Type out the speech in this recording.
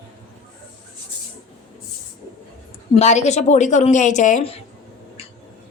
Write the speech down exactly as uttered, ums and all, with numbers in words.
बारीक अशा फोडी करून घ्यायच्या आहे.